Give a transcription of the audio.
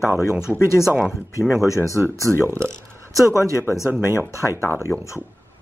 大的用处，毕竟上网平面回旋是自由的，这个关节本身没有太大的用处。